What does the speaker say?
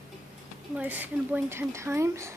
Light's gonna blink 10 times.